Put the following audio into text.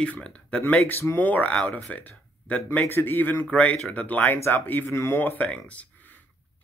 That makes more out of it, that makes it even greater, that lines up even more things.